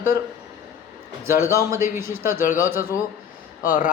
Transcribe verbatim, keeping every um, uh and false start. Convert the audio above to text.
तर जळगावमध्ये विशेषतः जळगावचा जो.